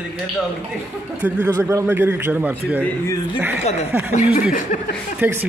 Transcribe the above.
Özellikleri de aldık değil mi? Teknik özellikler almaya gerek yok canım artık yani. Yüzlük bu kadar. Yüzlük. Tek.